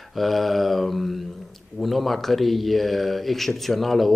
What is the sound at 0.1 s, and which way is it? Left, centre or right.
Speech, centre.